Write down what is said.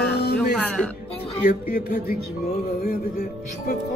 Il n'y a pas de guimauve. Je peux prendre.